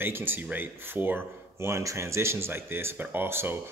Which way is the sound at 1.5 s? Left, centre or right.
Right.